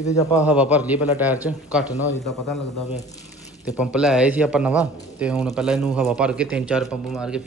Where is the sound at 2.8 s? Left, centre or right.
Centre.